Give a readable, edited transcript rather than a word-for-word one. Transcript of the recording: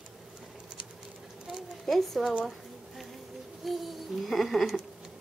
Yes, Wawa.